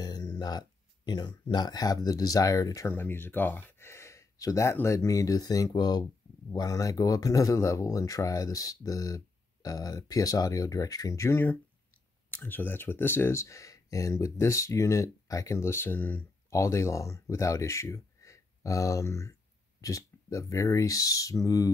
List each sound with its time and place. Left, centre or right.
0.0 s speech: left
2.9 s speech: left
3.9 s a sound: left
4.8 s speech: left
6.5 s speech: left
12.3 s speech: left
16.4 s speech: left